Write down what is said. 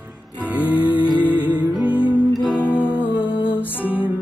Erinbo.